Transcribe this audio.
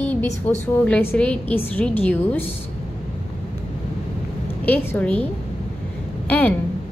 Bisphosphoglycerate is reduced. And.